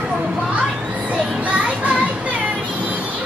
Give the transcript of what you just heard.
Robot, say bye-bye, birdie.